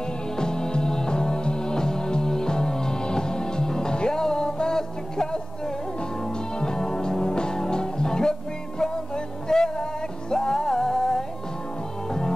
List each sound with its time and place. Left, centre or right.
0.4 s music: left